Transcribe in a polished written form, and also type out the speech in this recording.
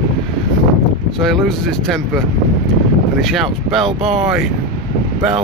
So he loses his temper and he shouts, "Bellboy! Bell.